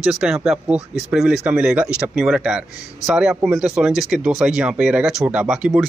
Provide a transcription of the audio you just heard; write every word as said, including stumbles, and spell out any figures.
Inches का यहाँ पे आपको स्प्रे व्हील इसका मिलेगा, स्टपनी वाला टायर सारे आपको मिलते हैं सोलह इंचेस के दो साइज यहाँ पे रहेगा छोटा। बाकी बॉडी।